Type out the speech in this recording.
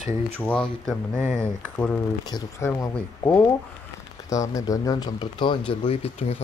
제일 좋아하기 때문에 그거를 계속 사용하고 있고, 그 다음에 몇 년 전부터 이제 루이비통에서.